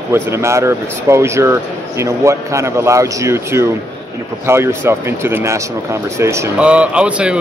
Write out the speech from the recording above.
Was it a matter of exposure? You know, what kind of allowed you to, you know, propel yourself into the national conversation? I would say it